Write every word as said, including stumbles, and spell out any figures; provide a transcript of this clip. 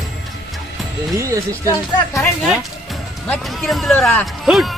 এই অ্যাসিস্ট্যান্ট। হ্যাঁ, মাটি কিরম দিল ওরা? হুট।